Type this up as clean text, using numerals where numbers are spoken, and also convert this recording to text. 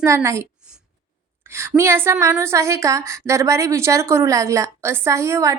नाही. मी असा माणूस आहे का? दरबारी विचार करू लागला. असहाय्य.